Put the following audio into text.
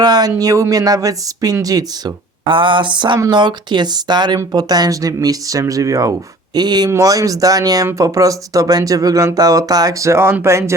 Nie umie nawet Spinjitzu. A sam Noct jest starym, potężnym mistrzem żywiołów. I moim zdaniem po prostu to będzie wyglądało tak, że on będzie